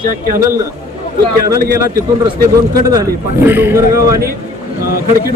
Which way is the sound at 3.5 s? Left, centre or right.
Centre.